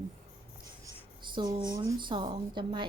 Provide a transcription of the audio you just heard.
02 จะมา